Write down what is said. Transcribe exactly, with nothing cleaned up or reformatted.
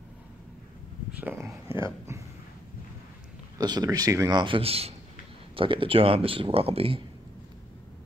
So, yep. This is the receiving office. If I get the job, this is where I'll be.